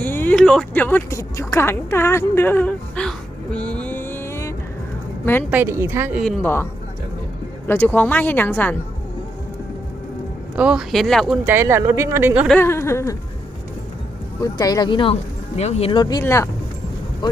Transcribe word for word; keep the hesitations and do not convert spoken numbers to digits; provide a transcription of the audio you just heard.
รถอย่ามาติดอยู่กลางทางเด้อ วี แม่นไปได้อีกทางอื่นบ่ จังเดียว เราจะของมาเห็นหยังสัน โอ้เห็นแล้วอุ่นใจแล้วรถวิ่งมาดึงเอาเด้อ อุ่นใจแล้วพี่น้อง เดี๋ยวเห็นรถวิ่งแล้ว